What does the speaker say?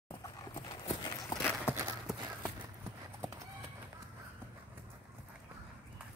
(no speech)